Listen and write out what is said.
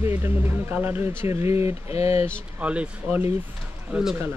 এটার মধ্যে কিন্তু কালার রয়েছে red, ash, olive, olive, yellow colour.